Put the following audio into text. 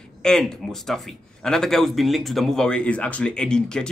and Mustafi. Another guy who's been linked to the move away is actually Eddie Nketiah.